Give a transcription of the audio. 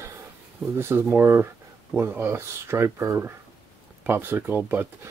Well, this is more a striper popsicle, but